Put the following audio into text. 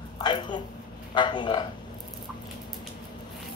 Aku enggak.